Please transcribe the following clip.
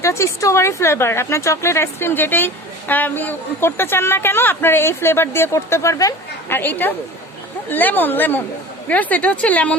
এটা হচ্ছে strawberry flavour. আপনার chocolate ice cream যেটাই করতে চান না কেন, আপনারা এই ফ্লেভার দিয়ে করতে পারবেন। আর এটা lemon, lemon viewers, এটা হচ্ছে লেমন।